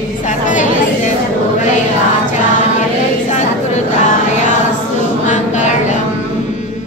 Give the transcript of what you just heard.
సకలైః పూర్వైరాచార్యైః సత్కృతాయాస్తు మంగళం.